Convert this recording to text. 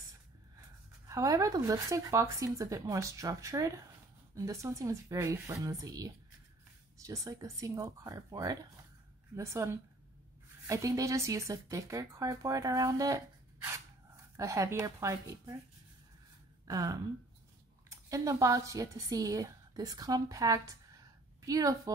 However, the lipstick box seems a bit more structured, and this one seems very flimsy. It's just like a single cardboard. This one, I think they just used a thicker cardboard around it, a heavier ply paper. In the box, you get to see this compact, beautiful